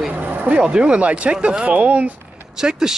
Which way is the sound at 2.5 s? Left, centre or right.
Centre.